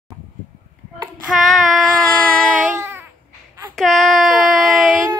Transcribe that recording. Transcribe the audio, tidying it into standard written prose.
Hi! Kyle!